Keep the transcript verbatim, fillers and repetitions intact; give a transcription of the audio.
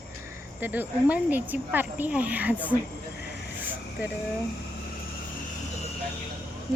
तर वुमन डेची पार्टी आहे आज. तर.